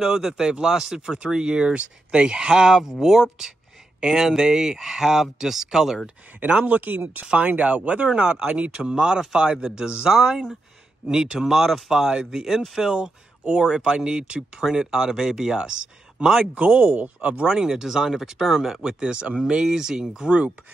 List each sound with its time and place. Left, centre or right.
0.0 s speech: centre
6.6 s speech: right
8.1 s speech: right
16.5 s speech: right
17.5 s speech: centre
18.9 s speech: right
20.2 s speech: right